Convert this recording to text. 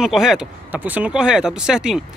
Correto? Tá funcionando correto, tá tudo certinho.